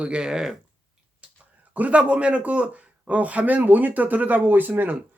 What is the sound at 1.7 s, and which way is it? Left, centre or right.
Speech, right.